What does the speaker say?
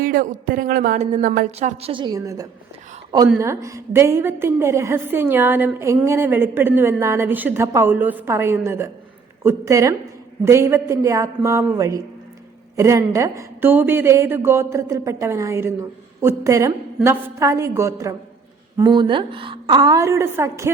ഉത്തരങ്ങളുമാണ് ഇന്ന് നമ്മൾ ചർച്ച ചെയ്യുന്നത്. 1. ദൈവത്തിന്റെ രഹസ്യജ്ഞാനം എങ്ങനെ വെളിപ്പെടുന്നുവെന്നാണ് വിശുദ്ധ പൗലോസ് പറയുന്നത്? ഉത്തരം: ദൈവത്തിന്റെ ആത്മാവ് വഴി. 2. തോബീത് ഏത് ഗോത്രത്തിൽപ്പെട്ടവനായിരുന്നു? ഉത്തരം: നഫ്താലി ഗോത്രം. 3. ആരുടെ സഖ്യം